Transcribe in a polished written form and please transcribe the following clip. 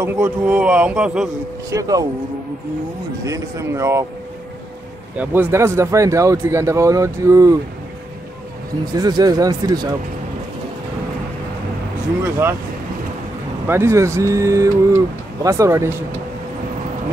Kungoti haungazozvicheka huro kuti uzviendese mweya wako. Yeah, because ndakazoita find out ka, ndakaona kuti yo zvinhu zvese zvaizvo zvanisiri zvako. Zvimwe zvacho. But izvezvi wakasarwa nechi?